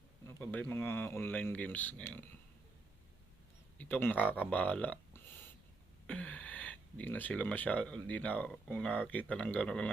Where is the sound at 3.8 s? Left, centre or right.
Centre.